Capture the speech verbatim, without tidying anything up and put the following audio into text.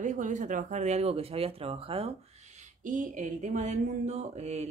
Vez volvés a trabajar de algo que ya habías trabajado. Y el tema del mundo, eh,